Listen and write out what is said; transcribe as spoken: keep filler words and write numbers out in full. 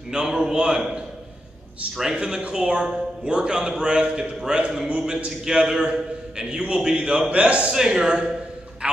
Number one, strengthen the core, work on the breath, get the breath and the movement together, and you will be the best singer.